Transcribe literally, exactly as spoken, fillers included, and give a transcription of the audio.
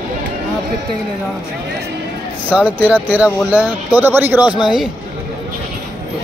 आप कितने के ले जाओ? साढ़े तेरह तेरह बोल रहे हैं। तोतापरी क्रॉस में ही।